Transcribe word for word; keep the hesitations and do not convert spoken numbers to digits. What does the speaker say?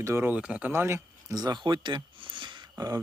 Відеоролик на каналі. Заходьте. Е,